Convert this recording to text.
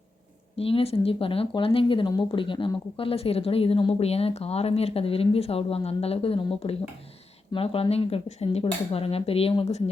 நீங்களே செஞ்சு பாருங்கள். குழந்தைங்க இது ரொம்ப பிடிக்கும். நம்ம குக்கரில் செய்கிறதோட இது ரொம்ப பிடிக்கும். ஏன்னா காரமே இருக்காது, விரும்பி சாப்பிடுவாங்க. அந்தளவுக்கு இது ரொம்ப பிடிக்கும். நம்மளால் குழந்தைங்களுக்கு செஞ்சு கொடுத்து பாருங்கள், பெரியவங்களுக்கும் செஞ்சு.